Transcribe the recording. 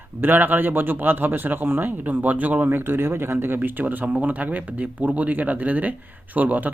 বিরাট আকারে যে বজ্রপাত হবে সেরকম নয়, একটু বজ্রগর্ভ মেঘ তৈরি হবে যেখান থেকে বৃষ্টিপাতের সম্ভাবনা থাকবে। পূর্ব দিকে এটা ধীরে ধীরে সরবে, অর্থাৎ।